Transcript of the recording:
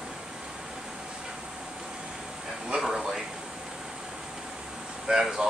And literally, that is all.